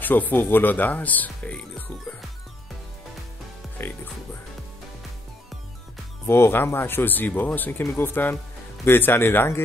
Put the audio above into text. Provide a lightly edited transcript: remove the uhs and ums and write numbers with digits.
فوق العاده است، خیلی خوبه، خیلی خوبه واقعا بچه زیباست. این که می‌گفتن بهترین رنگ.